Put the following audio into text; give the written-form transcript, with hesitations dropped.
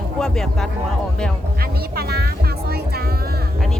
คั่วแบบตัดหัวออกแล้ว อันนี้ปลาร้าปลาสร้อยจ้า อันนี้